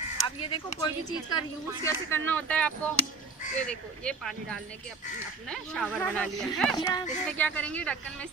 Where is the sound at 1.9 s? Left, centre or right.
Centre.